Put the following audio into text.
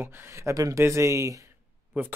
I've been busy with